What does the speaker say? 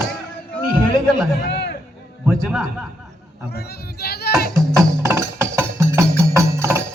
ನೀ ಹೇಳಿದಲ್ಲ ಭಜನ ಅದ.